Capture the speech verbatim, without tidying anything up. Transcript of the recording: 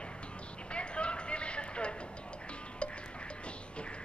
И пять сорок семьдесят шестой.